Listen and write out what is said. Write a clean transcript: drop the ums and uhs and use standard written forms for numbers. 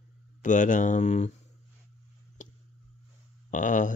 But,